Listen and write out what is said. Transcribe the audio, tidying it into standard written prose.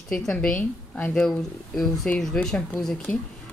Gostei também, ainda eu usei os dois shampoos aqui.